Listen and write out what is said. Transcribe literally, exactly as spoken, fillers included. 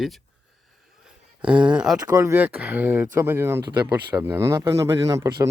E, aczkolwiek, e, co będzie nam tutaj potrzebne? No na pewno będzie nam potrzebne.